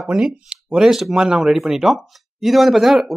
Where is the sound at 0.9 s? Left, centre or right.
Centre.